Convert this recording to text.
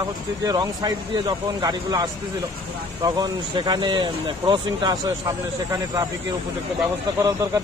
হচ্ছে যে wrong side দিয়ে যখন গাড়িগুলো আসতেছিল তখন সেখানে ক্রসিংটা আসে সামনে, সেখানে ট্রাফিকের উপযুক্ত ব্যবস্থা করার দরকার।